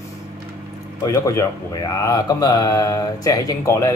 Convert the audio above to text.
去咗個約會啊，咁啊，即係喺英國咧。